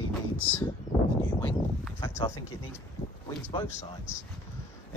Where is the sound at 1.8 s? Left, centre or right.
Centre.